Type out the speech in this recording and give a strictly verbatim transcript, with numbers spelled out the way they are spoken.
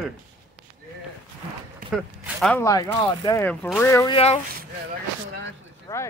Yeah. I'm like, oh damn, for real, yo? Yeah, like I told Ashley. Right.